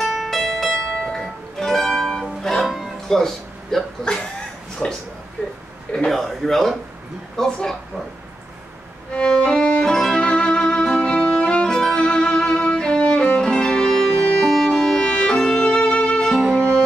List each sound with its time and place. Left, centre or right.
0.0 s music: centre
2.6 s music: centre
3.1 s speech: centre
6.0 s speech: centre
9.1 s music: left
15.3 s violin: centre; by 16.2 s left
16.3 s music: centre
16.5 s music: centre